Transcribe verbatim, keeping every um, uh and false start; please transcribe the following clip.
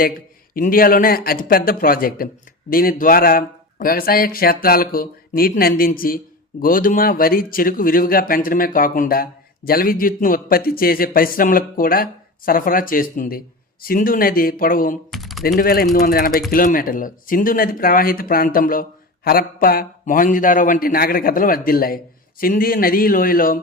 ఇండియాలోనే అతిపెద్ద ప్రాజెక్ట్. దీని ద్వారా వ్యవసాయ క్షేత్రాలకు నీటిని అందించి గోధుమ, వరి, చెరుకు విరివిగా పెంచడమే కాకుండా జల విద్యుత్తును ఉత్పత్తి చేసే పరిశ్రమలకు కూడా సరఫరా చేస్తుంది. సింధు నది పొడవు రెండు వేల ఎనిమిది వందల ఎనభై కిలోమీటర్లు. సింధు నది ప్రవాహిత ప్రాంతంలో హరప్ప, మొహంజదారో వంటి నాగరికతలు వర్ధిల్లాయి. సింధు నదీ లోయలో.